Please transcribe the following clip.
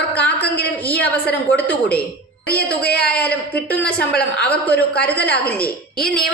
അവർക്കാർക്കെങ്കിലും ഈ അവസരം കൊടുത്തുകൂടെ? ചെറിയ തുകയായാലും കിട്ടുന്ന ശമ്പളം അവർക്കൊരു കരുതലാകില്ലേ? ഈ നിയമ